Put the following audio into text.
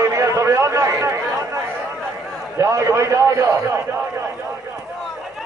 जाग भाई जाग।